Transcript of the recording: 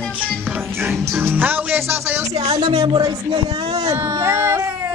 Hawe, sasayaw si Ana, memorize niya yan. Yay!